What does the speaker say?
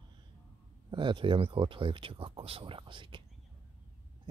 Lehet, hogy amikor ott vagyok, csak akkor szórakozik.